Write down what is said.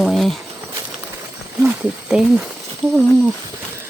Nó thì tên nó.